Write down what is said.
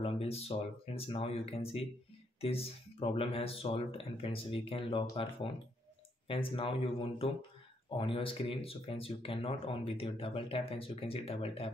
Will solve. Friends, now you can see this problem has solved, and friends, we can lock our phone. Friends, now you want to on your screen. So friends, you cannot on with your double tap. Friends, you can see double tap.